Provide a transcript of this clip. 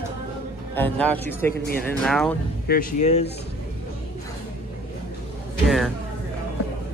And now she's taking me in and out. Here she is. Yeah.